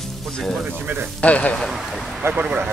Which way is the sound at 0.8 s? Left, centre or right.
Right.